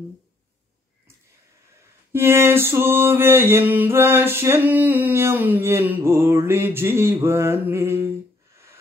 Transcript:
இயேசுவே என் ரட்சண்யம் என் ஒளி ஜீவனே.